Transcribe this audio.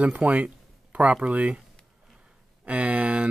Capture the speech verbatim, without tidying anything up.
Point properly, and.